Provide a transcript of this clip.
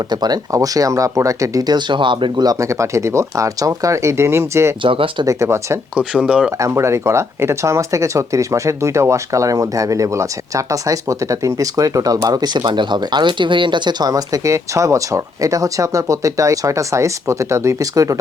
করতে পারেন। অবশ্যই আমরা প্রোডাক্টের ডিটেলস সহ আপডেটগুলো আপনাকে পাঠিয়ে দিব। আর চমৎকার এই ডেনিম যে জগার্সটা দেখতে পাচ্ছেন, খুব সুন্দর এমব্রয়ডারি করা। এটা 6 মাস থেকে 36 মাসের দুইটা ওয়াশ কালারের মধ্যে অ্যাভেলেবল আছে। চারটা সাইজ, প্রত্যেকটা 3 পিস করে টোটাল 12 পিসের বান্ডেল হবে। আরও একটি ভেরিয়েন্ট আছে 6 মাস থেকে 6 বছর। এটা হচ্ছে আপনার প্রত্যেকটা ছয়টা সাইজ, প্রত্যেকটা 2 পিস করে টোটাল।